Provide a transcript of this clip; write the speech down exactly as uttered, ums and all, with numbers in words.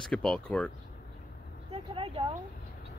Basketball court. Dad, could I go?